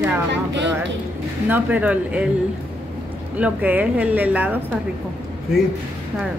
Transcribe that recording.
Ya vamos a probar. No, pero lo que es el helado está rico. Sí.